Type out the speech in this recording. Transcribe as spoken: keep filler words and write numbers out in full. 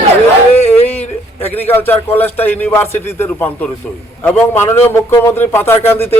ধীরে ধীরে এই এগ্রিকালচার কলেজটা ইউনিভার্সিটিতে রূপান্তরিত হইব এবং মাননীয় মুখ্যমন্ত্রী পাথারকান্দিতে।